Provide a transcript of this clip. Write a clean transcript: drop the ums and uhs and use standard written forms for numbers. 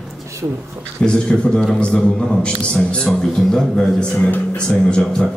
Vezirköprü'de aramızda bulunamamıştı Sayın Songül Dündar. Belgesini Sayın Hocam takdim.